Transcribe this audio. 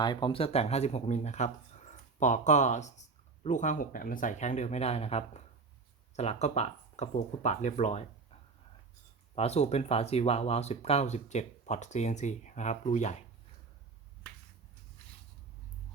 พร้อมเสื้อแต่ง 56 มิลนะครับ ปอกก็ ลูก 56 เนี่ยมันใส่แข้งเดิมไม่ได้นะครับ สลักก็ปาดกระโปรงก็ปาดเรียบร้อย ฝาสูบเป็นฝา4วาล์ววาล์ว19 17 pot CNC นะครับรูใหญ่